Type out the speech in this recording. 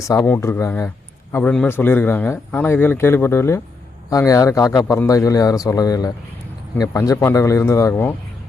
சாபம் விட்ருக்குறாங்க அப்படின்னு மாதிரி சொல்லியிருக்கிறாங்க. ஆனால் இதுவரை கேள்விப்பட்ட வரையும் அங்கே யாரும் காக்கா பறந்தால் இதுவரை யாரும் சொல்லவே இல்லை. இங்கே பஞ்சபாண்டவர்கள் இருந்ததாகவும்.